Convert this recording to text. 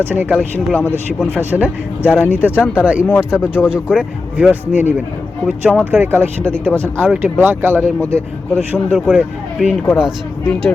পাচ্ছেন এই কালেকশনগুলো আমাদের শিপন ফ্যাশনে। যারা নিতে চান তারা ইমো হোয়াটসঅ্যাপে যোগাযোগ করে ভিউয়ার্স নিয়ে নেবেন। খুবই চমৎকার এই কালেকশনটা দেখতে পাচ্ছেন। আরও একটি ব্ল্যাক কালারের মধ্যে কত সুন্দর করে প্রিন্ট করা আছে, প্রিন্টের।